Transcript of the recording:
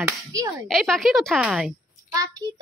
এই পাখি কোথায়? পাখি।